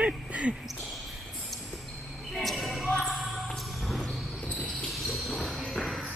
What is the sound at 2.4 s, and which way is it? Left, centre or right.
Basketball bounce, centre.